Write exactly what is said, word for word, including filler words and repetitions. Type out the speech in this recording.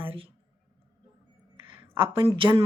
आपण जन्म.